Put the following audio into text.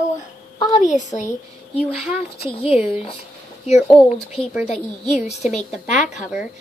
Obviously, you have to use your old paper that you used to make the back cover.